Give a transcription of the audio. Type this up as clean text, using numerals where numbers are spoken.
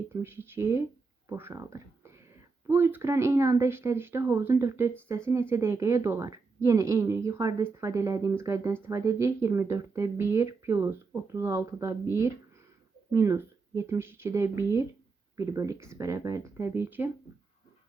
72 boşaldır. Bu üç kran eyni anda işlədikdə hovuzun 4-də 3 hissəsi neçə dəqiqəyə dolar? Yenə eyni yuxarıda istifadə elədiyimiz qaydadan istifadə edirik. 24-də 1 plus 36-da 1 minus 72-də 1, 1 bölü x bərabərdir təbii ki.